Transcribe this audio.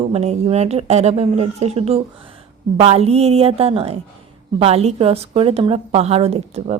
মানে ইউনাইটেড আরব এমিরেটসে শুধু বালি এরিয়া তা নয়, বালি ক্রস করে তোমরা পাহাড়ও দেখতে পাবে।